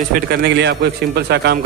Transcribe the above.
Fit करने के लिए आपको एक सिंपल सा काम।